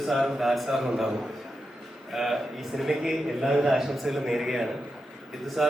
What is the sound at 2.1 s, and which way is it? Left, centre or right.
A man's voice, centre.